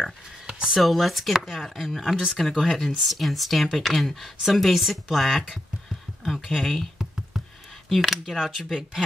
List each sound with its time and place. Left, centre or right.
0.5 s a sound: centre
0.7 s speech: centre
1.3 s chopping: centre
2.6 s speech: centre
6.2 s a sound: centre
7.9 s speech: centre